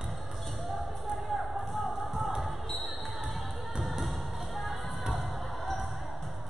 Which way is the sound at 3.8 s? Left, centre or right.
Centre.